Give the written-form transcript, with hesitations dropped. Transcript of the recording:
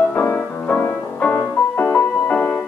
(no speech)